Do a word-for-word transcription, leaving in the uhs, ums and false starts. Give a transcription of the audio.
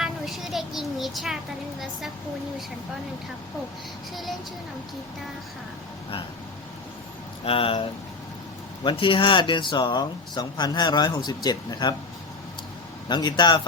หนูชื่อเด็กหญิงนิชาตนวิวัฒน์กูลอยู่ชั้นป .หนึ่งทับหกชื่อเล่นชื่อน้องกีตาร์ค่ะ อ่า อ่า วันที่ ห้า เดือน สอง สองพันห้าร้อยหกสิบเจ็ด นะครับ น้องกีตาร์